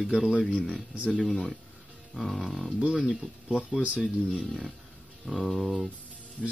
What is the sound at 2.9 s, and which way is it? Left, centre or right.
Speech, centre.